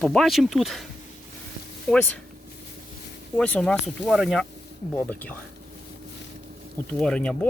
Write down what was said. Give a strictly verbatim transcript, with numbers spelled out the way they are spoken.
Побачимо тут. Ось, ось у нас утворення бобиків. Утворення бобиків.